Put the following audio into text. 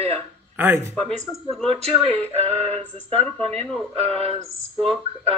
Ajde. Pa mi smo se odlučili za Staru planinu zbog